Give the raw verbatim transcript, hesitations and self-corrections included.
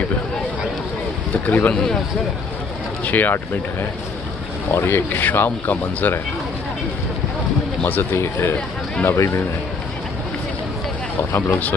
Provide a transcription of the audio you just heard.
तकरीबन छः आठ मिनट है और ये एक शाम का मंज़र है मस्जिद नबवी में और हम लोग।